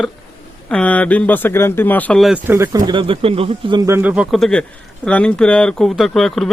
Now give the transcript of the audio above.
ডিম বাচ্চা গ্যারান্টি মাশাআল্লাহ। স্টাইল দেখবেন, গেটআপ দেখবেন। রফিক পিজন ব্র্যান্ডের পক্ষ থেকে রানিং প্লেয়ার কবুতর ক্রয় করবেন।